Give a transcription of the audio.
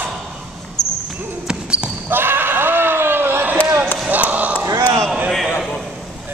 Oh, that counts. You're out.